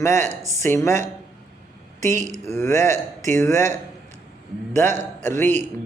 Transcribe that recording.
ம சிம, தி த தித, த ரி.